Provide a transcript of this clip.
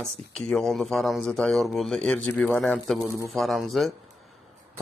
2 ga oldi faramiz tayyor bo'ldi. RGB variantda bo'ldi bu faramiz.